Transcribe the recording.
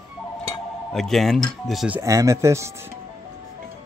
Again, this is amethyst.